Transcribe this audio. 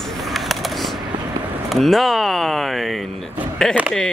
9, 8.